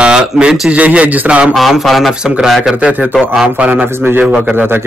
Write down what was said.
Main चीज़ यही है, जिस तरह हम आम फॉरेन ऑफिस हम कराया करते थे तो आम फॉरेन ऑफिस में ये हुआ करता था कि।